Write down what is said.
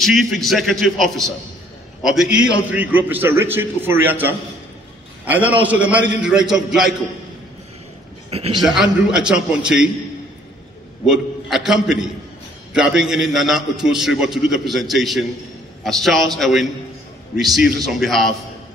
Chief Executive Officer of the EL3 Group, Mr. Richard Ofori-Atta, and then also the Managing Director of Glyco, Mr. Andrew Acheampong, would accompany Juabenhene Nana Otuo Siriboe to do the presentation as Charles Erwin receives this on behalf.